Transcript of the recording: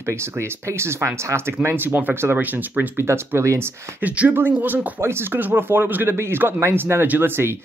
Basically, his pace is fantastic, 91 for acceleration and sprint speed, that's brilliant. His dribbling wasn't quite as good as what I thought it was going to be. He's got 99 agility.